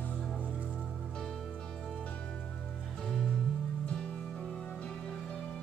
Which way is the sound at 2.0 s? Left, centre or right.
Left.